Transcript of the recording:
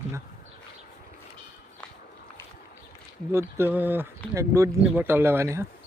દૂધ એક દૂધની બોટલ લેવાની. હા.